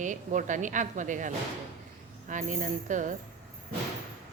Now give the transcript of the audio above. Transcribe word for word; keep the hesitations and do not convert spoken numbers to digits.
हे बोटाने आतमध्ये घालायचं आणि नंतर.